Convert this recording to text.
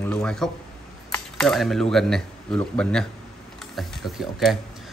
Lưu hai khúc. Các bạn em mình lưu gần này, lưu lục bình nha. Đây, cực kỳ ok.